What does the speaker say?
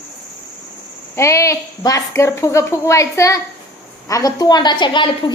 ए भास्कर, फुग फुगवायचं. अगं, तोंडाच्या गाल फुग.